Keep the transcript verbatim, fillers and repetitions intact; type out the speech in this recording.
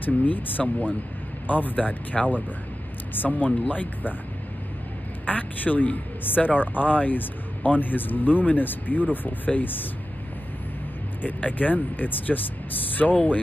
To meet someone of that caliber, someone like that, actually set our eyes on his luminous, beautiful face. It again, it's just so